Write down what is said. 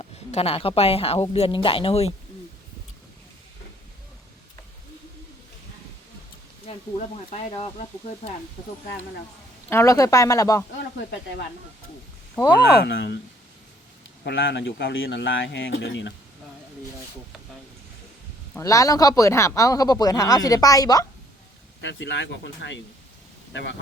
ขนาดเขาไป 5-6 เดือนยังได้เนาะเฮ้ย ย่านปู่เราบ่ให้ไปดอก เราปู่เคยผ่านประสบการณ์มาแล้ว เอา เราเคยไปมาแล้วบ่ เออ เราเคยไปไต้หวันปู่ โอ้ คนลาวนะ คนลาวนะอยู่เกาหลีน่ะหลายแฮงเดี๋ยวนี้นะ หลายอีหลี หลายกว่าคนไทย หลายแล้วเขาเปิดฮับ เอา เขาบ่เปิดฮับ เอา สิได้ไปบ่ แทนสิหลายกว่าคนไทยอีก แต่ว่า